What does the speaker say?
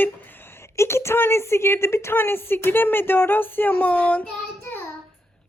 İki tanesi girdi, bir tanesi giremedi Aras Yaman.